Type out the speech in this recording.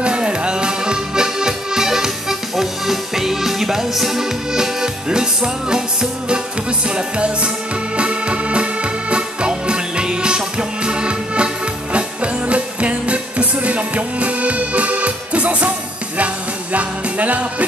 La la. Au Pays Basque, le soir on se retrouve sur la place. Comme les champions, la peur vient de tous les lampions. Tous ensemble, la la la la.